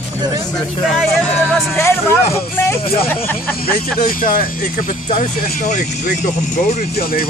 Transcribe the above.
De rund er niet bij hebben, dan was het helemaal compleet. Ja. Weet je dat ik daar, ik heb het thuis echt nog, ik drink nog een bodempje alleen.